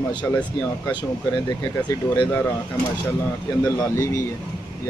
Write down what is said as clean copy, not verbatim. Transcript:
माशाल्लाह इसकी आँख का शौक करें, देखें कैसी डोरेदार आँख है माशाल्लाह, आँख के अंदर लाली भी है। ये।